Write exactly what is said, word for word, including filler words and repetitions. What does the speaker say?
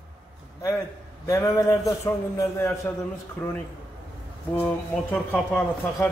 Evet, B M W'lerde son günlerde yaşadığımız kronik bu motor kapağını takar.